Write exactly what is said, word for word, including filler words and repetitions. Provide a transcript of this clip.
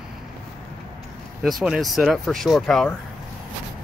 This one is set up for shore power.